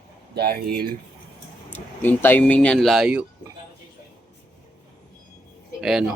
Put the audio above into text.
Dahil yung timing niyan layo. Ayan o.